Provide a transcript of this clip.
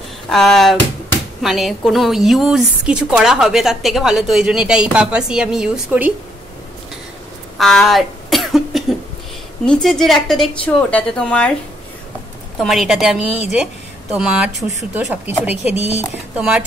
মানে কোনো ইউজ কিছু করা হবে তার থেকে ভালো, তো এই জন্য এটা এই পারপাসই আমি ইউজ করি। আর নিচের যে র্যাকটা দেখছো ওটাতে তোমার এটাতে আমি এই যে তোমার ছুঁচ সুতো সব কিছু রেখে দিই। তোমার।